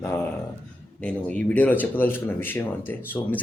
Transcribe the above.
నేను ఈ వీడియోలో చెప్పదలుచుకున్న విషయం అంతే. సో.